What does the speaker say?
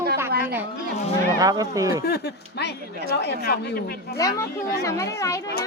ตักนี่แหละ นี่นะครับ FC ไม่เราแอบส่องอยู่ แล้วเมื่อคืนน่ะไม่ได้ไลฟ์ด้วยนะ